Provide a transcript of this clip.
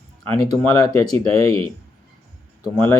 आणि तुम्हाला त्याची दया येईल. तुम्हाला.